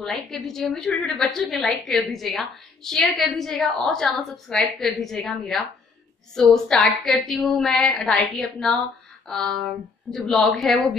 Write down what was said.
Like कर दीजिएगा, मेरे छोटे छोटे बच्चों के लाइक कर दीजिएगा, शेयर कर दीजिएगा और चैनल सब्सक्राइब कर दीजिएगा मेरा। सो स्टार्ट करती हूँ मैं डायरेक्टली अपना जो ब्लॉग है वो।